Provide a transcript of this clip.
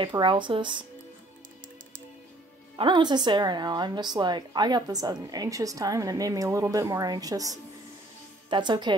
Paralysis. I don't know what to say right now. I'm just like, I got this at an anxious time and it made me a little bit more anxious. That's okay.